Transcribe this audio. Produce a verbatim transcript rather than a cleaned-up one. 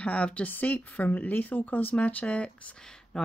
Have Deceit from Lethal Cosmetics. Now